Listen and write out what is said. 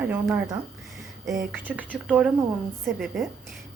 Ya onlardan. Küçük küçük doğramamamın sebebi.